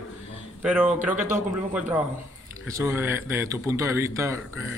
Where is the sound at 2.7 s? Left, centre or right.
Centre.